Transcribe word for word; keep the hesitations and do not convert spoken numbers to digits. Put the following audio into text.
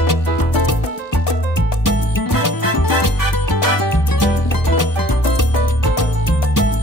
(no speech)